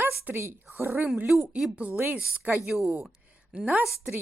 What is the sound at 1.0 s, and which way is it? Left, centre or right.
Speech, centre.